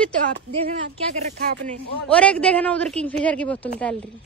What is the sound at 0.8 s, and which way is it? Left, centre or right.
Speech, right.